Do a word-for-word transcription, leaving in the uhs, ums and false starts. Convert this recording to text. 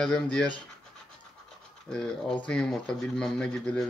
Diğer e, altın yumurta bilmem ne gibileri.